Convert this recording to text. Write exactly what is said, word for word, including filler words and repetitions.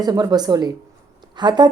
समोर बसवले. हातात.